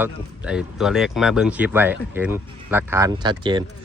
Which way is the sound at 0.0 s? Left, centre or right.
Centre.